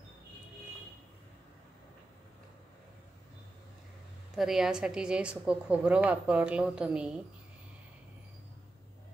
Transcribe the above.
तर यासाठी जे सुकं खोबरं वापरलं होतं मी.